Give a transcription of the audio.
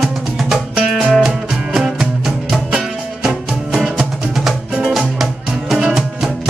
(no speech)